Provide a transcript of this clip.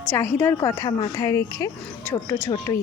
চাহিদার কথা মাথায় রেখে ছোট্ট ছোট্ট।